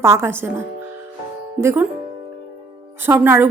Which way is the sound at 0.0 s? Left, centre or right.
Centre.